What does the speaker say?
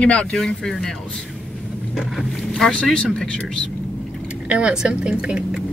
About doing for your nails? I'll show you some pictures. I want something pink.